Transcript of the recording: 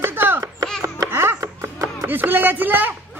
তো? হ্যাঁ, স্কুলে গেছিলে?